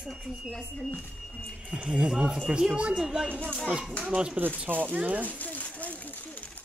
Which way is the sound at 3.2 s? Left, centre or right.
Right.